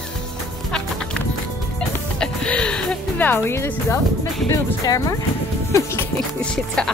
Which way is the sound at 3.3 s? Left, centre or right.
Left.